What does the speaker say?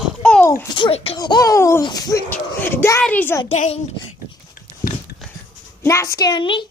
Oh, frick. Oh, frick. That is a dang. Not scaring me.